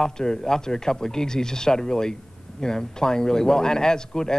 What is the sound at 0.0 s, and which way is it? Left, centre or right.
A man's voice, centre.